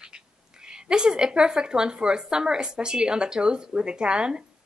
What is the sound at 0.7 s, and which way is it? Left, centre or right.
A woman's voice, centre.